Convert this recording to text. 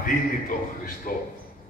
Δίνει τον Χριστό.